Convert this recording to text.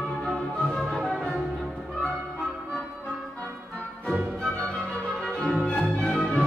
(no speech)